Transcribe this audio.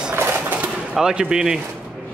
I like your beanie.